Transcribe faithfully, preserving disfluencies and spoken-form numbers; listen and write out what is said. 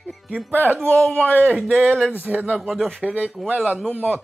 Que perdoou uma ex dele. Ele disse, não, quando eu cheguei com ela no motel.